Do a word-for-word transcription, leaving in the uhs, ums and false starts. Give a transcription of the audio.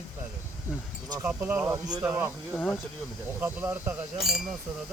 Bitmedi. İç kapılar var, üç tane. Bakıyor, açılıyor mu O kapıları takacağım, ondan sonra da.